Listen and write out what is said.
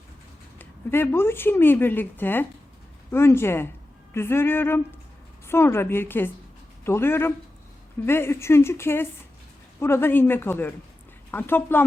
Ve bu üç ilmeği birlikte önce düz örüyorum. Sonra bir kez doluyorum ve üçüncü kez buradan ilmek alıyorum. Yani toplam.